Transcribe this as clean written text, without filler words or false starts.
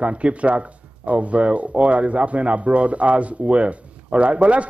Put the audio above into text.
Can keep track of all that is happening abroad as well. All right, but let's